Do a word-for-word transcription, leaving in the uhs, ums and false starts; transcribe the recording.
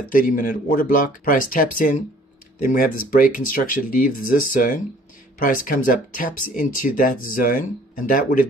thirty minute order block. Price taps in. Then we have this break in structure leave this zone. Price comes up, taps into that zone, and that would have